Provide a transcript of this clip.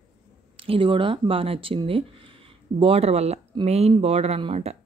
ఇది కూడా బాగా నచ్చింది బార్డర్ వల్ల, మెయిన్ బార్డర్ అనమాట.